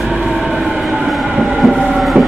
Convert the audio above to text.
(no speech)